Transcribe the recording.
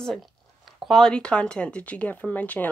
Quality content that you get from my channel.